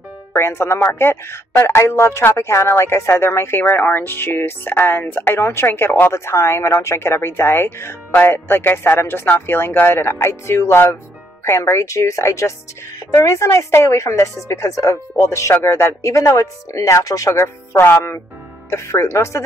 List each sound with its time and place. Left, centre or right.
0.4 s speech: left
17.7 s speech: left